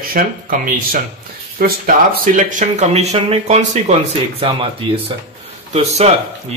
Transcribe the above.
Commission. तो staff selection commission में कौन सी कौन सी एग्जाम आती है सर? तो सर